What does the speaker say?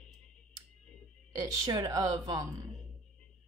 It should have.